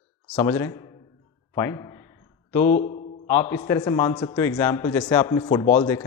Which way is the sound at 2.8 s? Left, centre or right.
Centre.